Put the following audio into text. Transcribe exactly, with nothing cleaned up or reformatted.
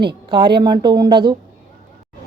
కార్యమంటూ ఉండదు.